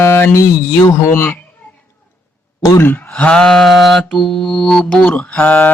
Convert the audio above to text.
আমানিয়ুহুম কুল হাতু বুরহানাকুম।